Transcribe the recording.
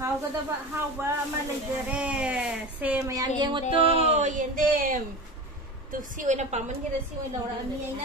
ꯍꯥꯎꯒꯗꯕ ꯑꯍꯥꯎꯕ ꯑꯃ ꯂꯩꯖꯔꯦ꯫ ꯁꯦ ꯃꯌꯥꯝ ꯌꯦꯡꯉꯨ ꯇꯣ, ꯌꯦꯟꯗꯦꯝ꯫ ꯇꯨ ꯁꯤ ꯑꯣꯏꯅ ꯄꯥꯝꯃꯟꯈꯤꯗ ꯁꯤ ꯑꯣꯏꯅ ꯂꯧꯔꯛꯑꯃꯤ ꯑꯩꯅ꯫